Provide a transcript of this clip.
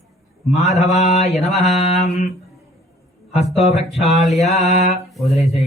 మాధవాయ నమః. హస్తో ప్రక్షాళ్య వదిలేసేయండి.